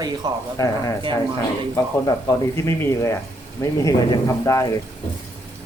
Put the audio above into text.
ตีขอบแล้ว อ่าใช่ แก้มมา ใช่ตีขอ บางคนแบบกรณีที่ไม่มีเลยอ่ะไม่มีเลยยังทำได้เลย